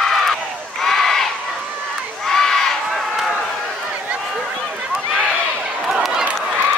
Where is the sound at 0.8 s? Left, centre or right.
Centre.